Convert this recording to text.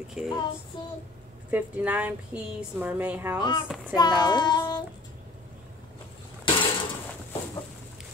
The kids. 59 piece mermaid house, $10.